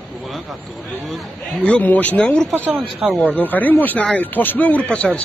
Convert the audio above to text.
Bu bola qattiq urdi o'zi. Yo'q, mashinani urib pachag'ini chiqarib yubordi. Qarang, mashina tosh bilan urib pachag'ini.